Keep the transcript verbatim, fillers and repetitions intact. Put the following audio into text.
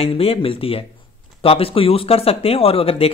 में ये मिलती है। तो आप इसको यूज़ कर सकते हैं। और अगर देख।